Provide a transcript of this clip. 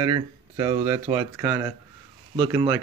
So that's why it's kind of looking like